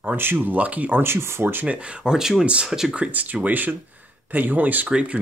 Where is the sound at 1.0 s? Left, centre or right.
Right.